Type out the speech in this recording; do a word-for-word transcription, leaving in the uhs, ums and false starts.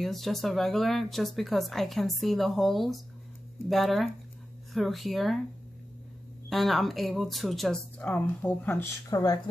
Use just a regular, just because I can see the holes better through here, and I'm able to just um, hole punch correctly.